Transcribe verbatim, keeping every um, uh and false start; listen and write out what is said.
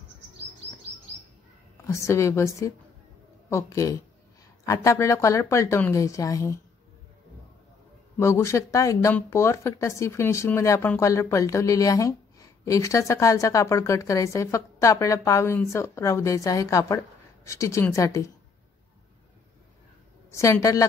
असं व्यवस्थित. ओके, आता आपल्याला कॉलर पलटवून घ्यायचे आहे. बघू शकता एकदम परफेक्ट अशी फिनिशिंगमध्ये आपण कॉलर पलटवलेली आहे. एक्स्ट्राचा खालचा कापड कट करायचा आहे, फक्त आपल्याला पाव इंच राहू द्यायचा आहे कापड स्टिचिंगसाठी. सेंटरला.